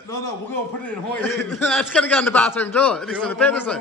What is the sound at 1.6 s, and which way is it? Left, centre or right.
A man's voice, centre.